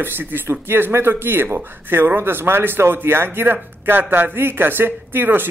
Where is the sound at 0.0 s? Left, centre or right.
Right.